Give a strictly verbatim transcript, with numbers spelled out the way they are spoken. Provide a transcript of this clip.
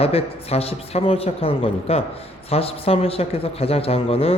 사백사십삼으로 시작하는 거니까 사십삼을 시작해서 가장 작은 거는.